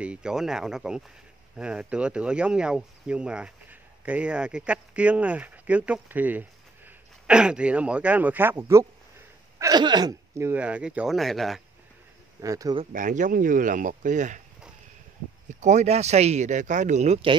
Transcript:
Thì chỗ nào nó cũng tựa tựa giống nhau, nhưng mà cái cách kiến trúc thì nó mỗi cái mỗi khác một chút. Như cái chỗ này là thưa các bạn, giống như là một cái cối đá xay gì đây, có đường nước chảy.